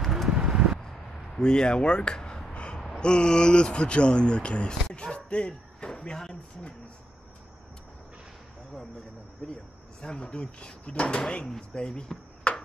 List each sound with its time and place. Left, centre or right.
0.0 s a sound: centre
0.3 s a sound: centre
1.3 s speech: centre
2.5 s gasp: left
3.0 s speech: centre
9.4 s speech: left